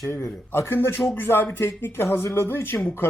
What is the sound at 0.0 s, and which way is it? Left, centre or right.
Speech, left.